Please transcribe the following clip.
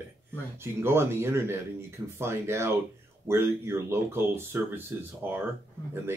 Right. So you can go on the internet and you can find out where your local services are, and they